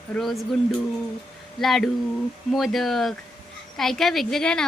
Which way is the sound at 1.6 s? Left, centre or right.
Centre.